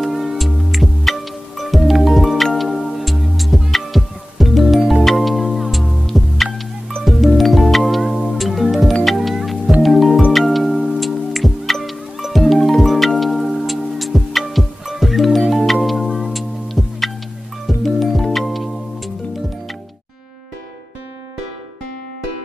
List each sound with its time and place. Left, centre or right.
0.0 s music: centre
0.7 s music: centre
8.0 s music: centre
8.3 s music: centre